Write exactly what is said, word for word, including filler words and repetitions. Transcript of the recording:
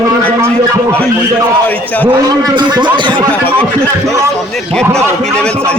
খাওয়ার ইচ্ছা আছে, হবে কিনা। তবে সামনের গেটটা ওপি লেভেল।